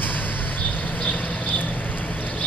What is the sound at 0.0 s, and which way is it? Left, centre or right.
Vehicle, left.